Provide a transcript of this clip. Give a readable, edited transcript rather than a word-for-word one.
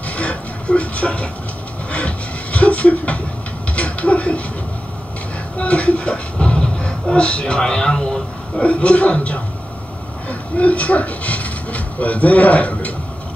めっちゃ助けてくれ。惜しいやもうどうしたんじゃん。めっちゃ前半やけど。